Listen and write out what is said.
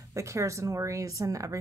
the cares and worries and everything.